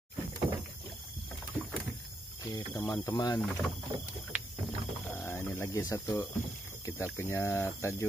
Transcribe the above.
Okey, teman-teman. Nah, ini lagi satu kita punya taju.